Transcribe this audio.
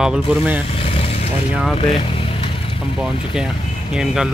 बहावलपुर में है और यहाँ पे हम पहुँच चुके हैं। ये इनका।